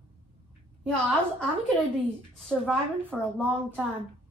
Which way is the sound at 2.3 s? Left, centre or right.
Centre.